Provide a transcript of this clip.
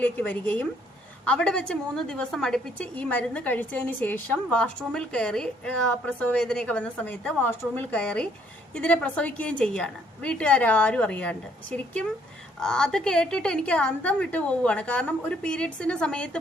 വരികയും അവിടെ വെച്ച് 3 ദിവസം അടുപ്പിച്ച് ഈ മരുന്ന് കഴിച്ചതിന് ശേഷം വാഷ്റൂമിൽ കയറി, പ്രസവവേദനയൊക്കെ വന്ന സമയത്ത് വാഷ്റൂമിൽ കയറി ഇതിനെ പ്രസവിക്കുകയും ചെയ്യുകയാണ്, വീട്ടുകാരും അറിയാണ്ട്. ശരിക്കും അത് കേട്ടിട്ട് എനിക്ക് അന്തം വിട്ടു പോവുകയാണ്. കാരണം ഒരു പീരിയഡ്സിൻ്റെ സമയത്ത്